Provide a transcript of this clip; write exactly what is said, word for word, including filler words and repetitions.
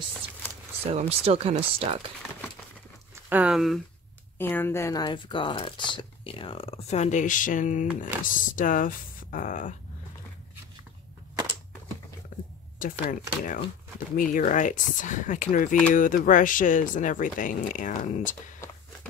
So I'm still kind of stuck. Um, and then I've got, you know, foundation stuff, uh, different, you know, the meteorites. I can review the brushes and everything, and